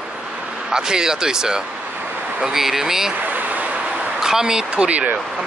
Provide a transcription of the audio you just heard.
아케이드가 또 있어요. 여기 이름이 카미토리래요.